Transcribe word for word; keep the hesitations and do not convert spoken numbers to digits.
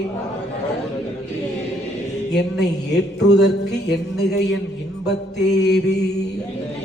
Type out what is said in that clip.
என்னை ஏற்றுதற்கு எண்ணுக என் இன்பத்தேவே.